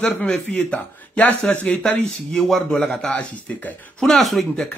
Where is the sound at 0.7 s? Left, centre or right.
Left.